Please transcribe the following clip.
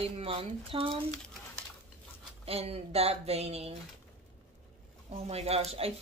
Kalimantan and that veining. Oh my gosh, I